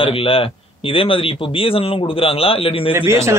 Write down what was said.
இருக்குல்ல, இதே மாதிரி இப்போ பிஎஸ்என்எல்லும் கொடுக்குறாங்களா இல்லாட்டி? பிஎஸ்என்எல்.